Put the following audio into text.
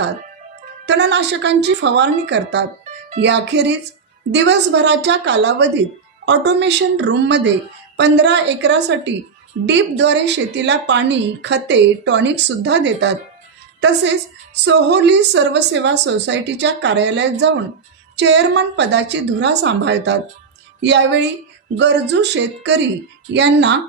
तणनाशकांची फवारणी करतात. याखेरीज दिवसभराच्या कालावधीत ऑटोमेशन रूममध्ये 15 एकरासाठी डीपद्वारे शेतीला पाणी, खते, टॉनिकसुद्धा देतात. तसेच सोहोली सर्वसेवा सोसायटीच्या कार्यालयात जाऊन चेअरमन पदाची धुरा सांभाळतात. यावेळी गरजू शेतकरी यांना.